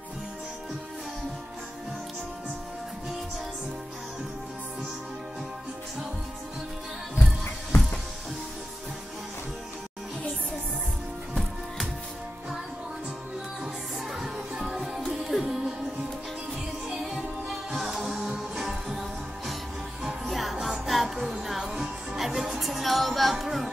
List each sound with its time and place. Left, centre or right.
7.2 s music: left
14.1 s music: centre
16.9 s music: centre